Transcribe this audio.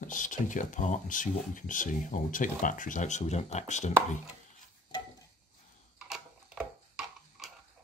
Let's take it apart and see what we can see. Oh, we'll take the batteries out so we don't accidentally.